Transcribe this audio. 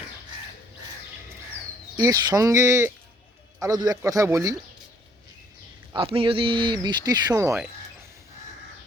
এর সঙ্গে আরও দু এক কথা বলি। আপনি যদি বৃষ্টির সময়